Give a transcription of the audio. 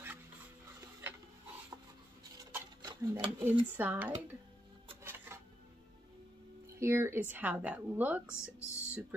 And then inside, here is how that looks. Super,